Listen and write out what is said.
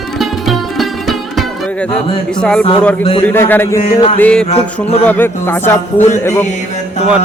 হয়ে গেছে বিশাল বড় আর কি খুঁটিটা। এখানে কিন্তু দিয়ে খুব সুন্দরভাবে কাঁচা ফুল এবং তোমার।